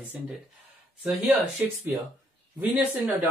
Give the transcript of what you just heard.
Isn't it? So here, Shakespeare, Venus and